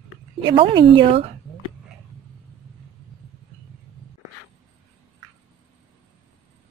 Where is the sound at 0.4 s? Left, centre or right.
Centre.